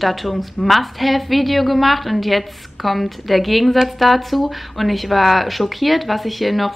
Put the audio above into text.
Ausstattungs-Must-Have-Video gemacht und jetzt kommt der Gegensatz dazu und ich war schockiert, was ich hier noch